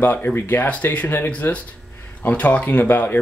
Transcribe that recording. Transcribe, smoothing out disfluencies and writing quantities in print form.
About every gas station that exists. I'm talking about